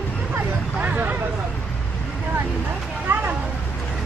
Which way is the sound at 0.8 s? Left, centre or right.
Right.